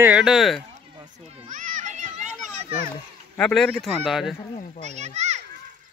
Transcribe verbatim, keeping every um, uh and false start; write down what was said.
کھیڈ۔ ایہہ پلیئر کتھوں آندا اج؟